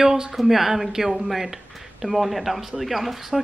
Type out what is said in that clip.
Så kommer jag även gå med den vanliga dammsugaren och försöka.